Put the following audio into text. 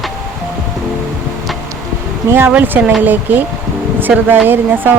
ഇനി ആ വെളിച്ചെണ്ണയിലേക്ക് ചെറുതായി അരിഞ്ഞ